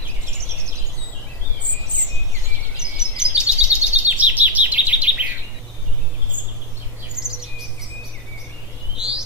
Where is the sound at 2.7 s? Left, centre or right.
Centre.